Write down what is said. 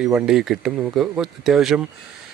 ഈ വണ്ടി കിട്ടും. നമുക്ക് അത്യാവശ്യം.